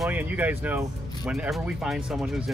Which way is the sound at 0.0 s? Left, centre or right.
Centre.